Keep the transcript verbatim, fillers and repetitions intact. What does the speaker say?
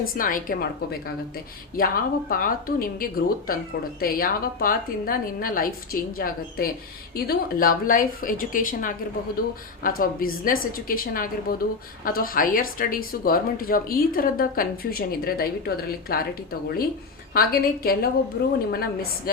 ನ ಆಯ್ಕೆ ಮಾಡ್ಕೋಬೇಕಾಗತ್ತೆ. ಯಾವ ಪಾತು ನಿಮಗೆ ಗ್ರೋತ್ ತಂದ್ಕೊಡುತ್ತೆ, ಯಾವ ಪಾತಿಂದ ನಿನ್ನ ಲೈಫ್ ಚೇಂಜ್ ಆಗುತ್ತೆ. ಇದು love life, education ಆಗಿರಬಹುದು, ಅಥವಾ ಬಿಸ್ನೆಸ್, ಎಜುಕೇಷನ್ ಆಗಿರ್ಬೋದು, ಅಥವಾ higher studies, government job, ಈ ಥರದ ಕನ್ಫ್ಯೂಷನ್ ಇದ್ದರೆ ದಯವಿಟ್ಟು ಅದರಲ್ಲಿ ಕ್ಲಾರಿಟಿ ತಗೊಳ್ಳಿ. ಹಾಗೆಯೇ ಕೆಲವೊಬ್ಬರು ನಿಮ್ಮನ್ನು ಮಿಸ್.